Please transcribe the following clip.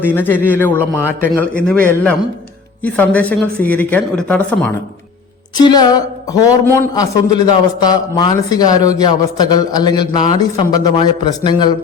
ദിനചര്യയിലോ ഉള്ള മാറ്റങ്ങൾ എന്നിവയെല്ലാം ഈ സന്ദേശങ്ങൾ സ്വീകരിക്കാൻ ഒരു തടസ്സമാണ്. ചില ഹോർമോൺ അസന്തുലിതാവസ്ഥ, മാനസികാരോഗ്യ അവസ്ഥകൾ അല്ലെങ്കിൽ നാഡീ സംബന്ധമായ പ്രശ്നങ്ങൾ.